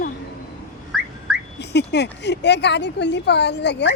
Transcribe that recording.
ए गाडी खुल्ली पळायला लगेच.